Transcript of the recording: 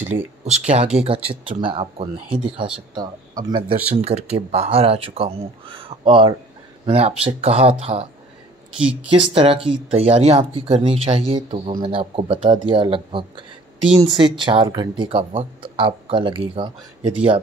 इसलिए उसके आगे का चित्र मैं आपको नहीं दिखा सकता। अब मैं दर्शन करके बाहर आ चुका हूँ और मैंने आपसे कहा था कि किस तरह की तैयारियां आपकी करनी चाहिए, तो वो मैंने आपको बता दिया। लगभग 3 से 4 घंटे का वक्त आपका लगेगा यदि आप।